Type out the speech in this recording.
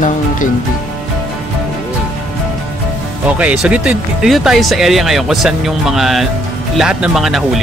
Ng candy. Okay, so dito tayo sa area ngayon kung saan yung mga lahat ng mga nahuli.